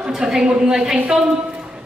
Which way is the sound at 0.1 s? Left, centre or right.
Centre.